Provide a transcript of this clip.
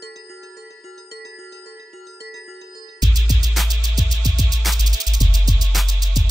(no speech)